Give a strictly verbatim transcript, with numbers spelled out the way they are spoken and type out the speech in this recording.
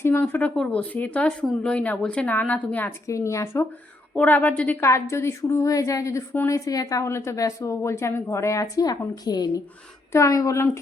মাংসটা করবো। সে তো আর শুনলোই না, বলছে না না তুমি আজকেই নিয়ে আসো। ওর আবার যদি কাজ যদি শুরু হয়ে যায়, যদি ফোন এসে যায় তাহলে তো ব্যাস। ও বলছে আমি ঘরে আছি, এখন খেয়ে নিই। তো আমি বললাম।